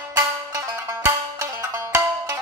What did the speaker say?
(no speech)